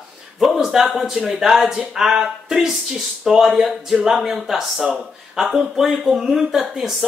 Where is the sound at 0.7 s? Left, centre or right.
Centre.